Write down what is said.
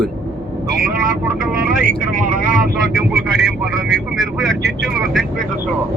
దొంగ నా కొడుకల్లారా, ఇక్కడ మా రంగనాథ స్వామి టెంపుల్ కాడ ఏం పనరా మీకు? మీరు పోయి ఆ చర్చి ఉంది కదా సెయింట్ పీటర్స్.